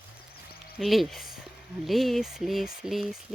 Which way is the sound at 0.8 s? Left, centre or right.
Centre.